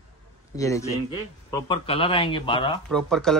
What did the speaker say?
ये देखिए। प्लेन के प्रॉपर कलर आएंगे 12। Proper colour.